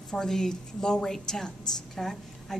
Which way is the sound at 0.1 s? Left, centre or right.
Centre.